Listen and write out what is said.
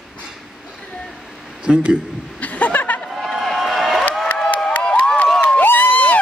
Thank you.